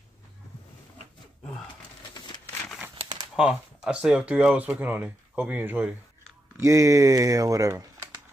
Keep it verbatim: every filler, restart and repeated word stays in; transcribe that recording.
Huh, I stayed up three hours working on it. Hope you enjoyed it. Yeah, yeah, yeah, yeah, whatever.